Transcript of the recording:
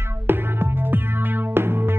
(no speech)